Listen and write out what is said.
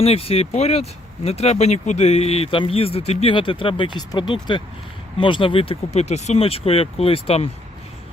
Вони всі поряд, не треба нікуди і там їздити, бігати, треба якісь продукти. Можна вийти купити сумочку, як колись там.